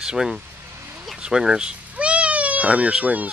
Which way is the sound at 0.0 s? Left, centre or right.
Centre.